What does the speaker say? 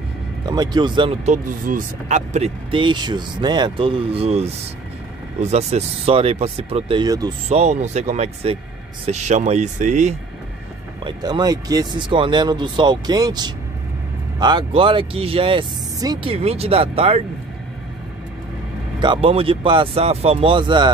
Estamos aqui usando todos os apetrechos, né? Todos os acessórios aí para se proteger do sol. Não sei como é que você chama isso aí. Mas estamos aqui se escondendo do sol quente. Agora que já é 5h20 da tarde. Acabamos de passar a famosa